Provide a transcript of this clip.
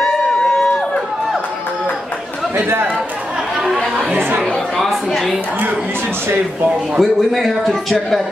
Hey, Dad. You should, awesome, Gene. You should shave bald. We may have to check back.